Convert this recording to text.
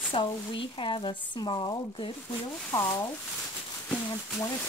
So we have a small Goodwill haul and wanted